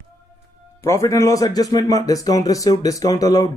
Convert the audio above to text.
Profit and loss એડજસ્ટમેન્ટમાં discount received, discount allowed.